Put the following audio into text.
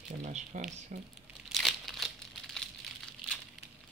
Que é mais fácil.